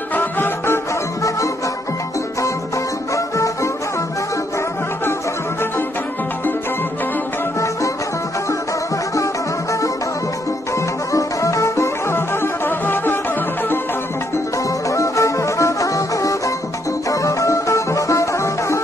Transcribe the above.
(no speech)